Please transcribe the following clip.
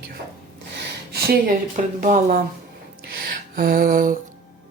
Ще я придбала.